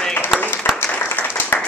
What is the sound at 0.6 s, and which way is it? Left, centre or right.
Applause, left.